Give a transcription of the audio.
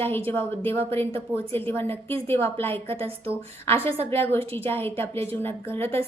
आहे जेव्हा देवापर्यंत पोहोचेल तेव्हा नक्कीच देव आपला ऐकत असतो. अशा सगळ्या गोष्टी ज्या आहेत त्या आपल्या जीवनात घडत असतात.